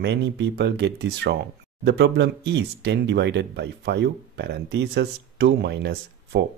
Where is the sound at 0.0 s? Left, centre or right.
Right.